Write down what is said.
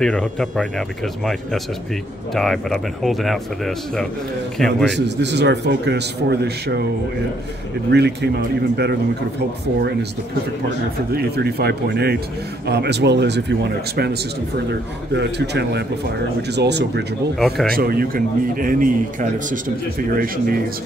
Theater hooked up right now because my SSP died, but I've been holding out for this, so can't wait. This is our focus for this show. It really came out even better than we could have hoped for and is the perfect partner for the E35.8, as well as if you want to expand the system further, the two-channel amplifier, which is also bridgeable. Okay. So you can meet any kind of system configuration needs.